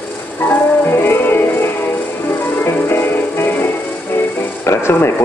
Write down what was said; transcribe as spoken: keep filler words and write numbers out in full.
Pracovné